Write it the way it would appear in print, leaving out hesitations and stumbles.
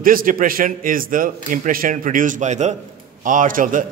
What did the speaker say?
This depression is the impression produced by the arch of the